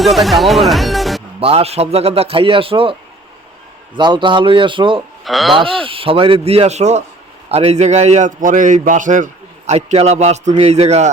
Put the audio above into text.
কথা কামাবে না। বাঁশ সব জায়গাতে খাইয়ে আসো, জালটা হালুই আসো, বাঁশ সবাইরে দিয়ে আসো। আর এই জায়গায় পরে এই বাঁশের আইকেলা বাঁশ তুমি এই জায়গা।